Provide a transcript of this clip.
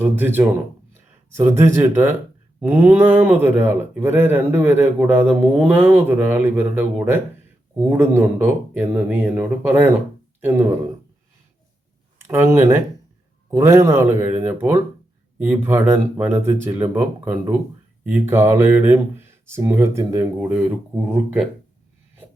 ശ്രദ്ധിച്ചോണം. ശ്രദ്ധിച്ചിട്ട് മൂന്നാമതൊരാൾ, ഇവരെ രണ്ടുപേരെ കൂടാതെ മൂന്നാമതൊരാൾ ഇവരുടെ കൂടെ കൂടുന്നുണ്ടോ എന്ന് നീ എന്നോട് പറയണം എന്ന് പറഞ്ഞു. അങ്ങനെ കുറേ നാൾ കഴിഞ്ഞപ്പോൾ ഈ ഭടൻ വനത്തിൽ ചെല്ലുമ്പം കണ്ടു, ഈ കാളയുടെയും സിംഹത്തിന്റെയും കൂടെ ഒരു കുറുക്കൻ.